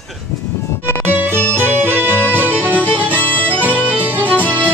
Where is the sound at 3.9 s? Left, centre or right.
Right.